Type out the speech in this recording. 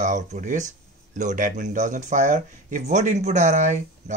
Output is low, that means does not fire. If both input are high, the